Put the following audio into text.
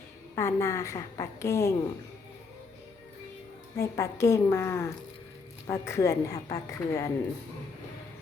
ปลานาค่ะปลาเก้ง ได้ปลาเก้งมา ปลาเขื่อนค่ะปลาเขื่อน